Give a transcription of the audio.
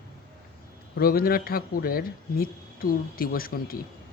রবীন্দ্রনাথ ঠাকুরের মৃত্যুর দিবস কোনটি?